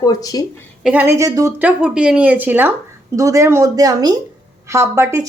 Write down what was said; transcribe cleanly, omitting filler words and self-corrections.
করছি। এখানে যে দুধটা ফুটিয়ে নিয়েছিলাম, দুধের মধ্যে আমি হাফ বাটি।